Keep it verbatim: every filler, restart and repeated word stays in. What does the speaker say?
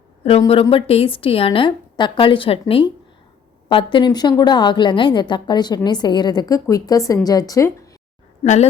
ரொம்ப ரொம்ப டேஸ்டியான தக்காளி சட்னி. பத்து நிமிஷம் கூட ஆகலைங்க இந்த தக்காளி சட்னி செய்கிறதுக்கு. குயிக்காக செஞ்சாச்சு. நல்ல.